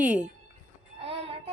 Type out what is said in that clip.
আমার মাথা।